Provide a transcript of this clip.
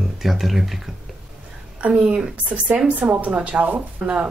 театър Реплика? Ами, съвсем самото начало на